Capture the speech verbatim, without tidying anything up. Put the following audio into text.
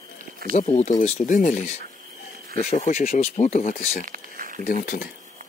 Заплуталась, туди не лізь. Якщо хочеш розплутуватися, йди туди.